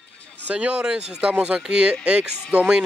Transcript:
Señores, estamos aquí ex Dominico.